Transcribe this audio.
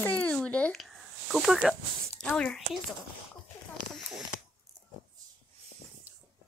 Food. Go pick up. Oh, your hands are. Go pick up some food.